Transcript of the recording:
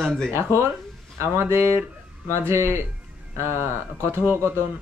এখন আমাদের মাঝে কথোপকথন।